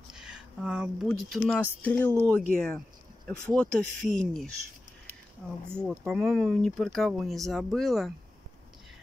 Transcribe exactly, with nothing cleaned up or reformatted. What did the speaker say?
Будет у нас трилогия фото-финиш. Вот, по-моему, ни про кого не забыла.